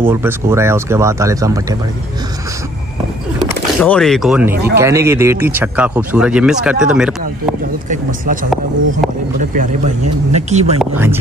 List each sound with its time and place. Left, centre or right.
0.0 s speech: centre
3.3 s speech: centre
7.9 s speech: right
10.3 s speech: right
10.8 s speech: centre